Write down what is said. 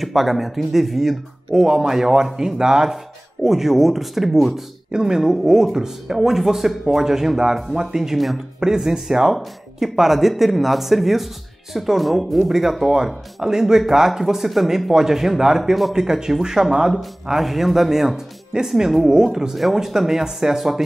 De pagamento indevido ou ao maior em DARF ou de outros tributos. E no menu Outros é onde você pode agendar um atendimento presencial que para determinados serviços se tornou obrigatório. Além do ECAC, você também pode agendar pelo aplicativo chamado Agendamento. Nesse menu Outros é onde também acesso ao